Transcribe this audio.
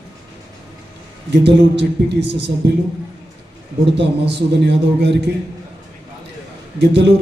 Giddalur ZPTC సభ్యులు బుడత మధుసూదన్ యాదవ్ గారికి, గిద్దలూరు.